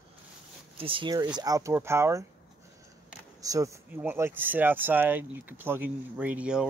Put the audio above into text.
This here is outdoor power. So if you want like to sit outside, you can plug in radio.